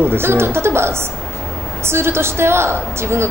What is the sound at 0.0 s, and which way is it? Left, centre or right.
A woman's voice, right.